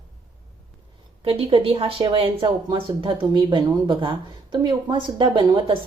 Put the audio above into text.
कधी कधी हा शेवयांचा उपमासुद्धा तुम्ही बनवून बघा. तुम्ही उपमासुद्धा बनवत असाल.